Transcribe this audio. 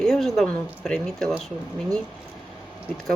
Я вже давно примітила, що мені від